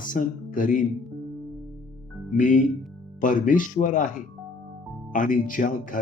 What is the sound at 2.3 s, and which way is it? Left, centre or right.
Speech, left.